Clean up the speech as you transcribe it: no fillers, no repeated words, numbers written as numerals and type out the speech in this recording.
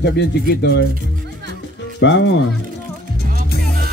Bien chiquito, Vamos.